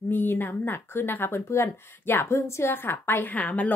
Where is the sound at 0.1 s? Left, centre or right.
Left.